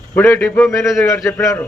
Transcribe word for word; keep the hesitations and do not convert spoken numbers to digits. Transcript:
ఇప్పుడే depot manager గారు చెప్పినారు.